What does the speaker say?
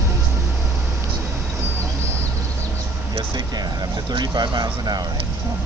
Yes, they can, up to 35 miles an hour.